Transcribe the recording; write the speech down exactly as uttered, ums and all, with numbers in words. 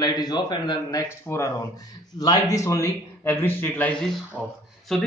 Light is off and the next four are on. Like this only, every street light is off. So this